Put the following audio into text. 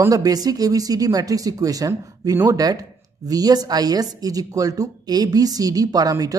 From the basic ABCD matrix equation, we know that VSIS is equal to ABCD parameter.